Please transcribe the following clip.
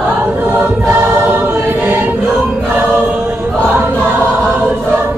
Thương đau người đến đúng đâu, con lo.